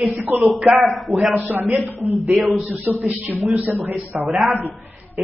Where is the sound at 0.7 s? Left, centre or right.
Centre.